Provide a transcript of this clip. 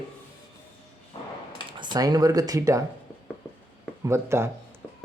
Sign વર્ગ theta વત્તા.